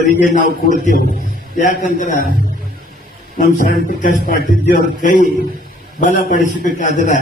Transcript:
ಅವರಿಗೆ ನಾವು ಕೊಡ್ತೇವೆ. ಯಾಕಂದ್ರ ನಮ್ಮ ಶರಣ್ ಪ್ರಕಾಶ್ ಪಾಟೀಲ್ ಅವ್ರ ಕೈ ಬಲಪಡಿಸಬೇಕಾದ್ರೆ.